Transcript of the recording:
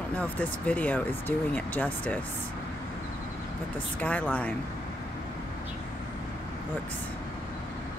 I don't know if this video is doing it justice, but the skyline looks